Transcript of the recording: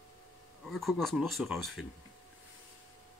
Mal gucken, was wir noch so rausfinden.